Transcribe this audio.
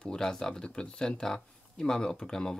Raza według producenta i mamy oprogramowanie.